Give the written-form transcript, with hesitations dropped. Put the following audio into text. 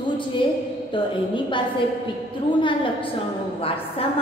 છે? તો એની પાસે પિતૃના લક્ષણો વારસામાં.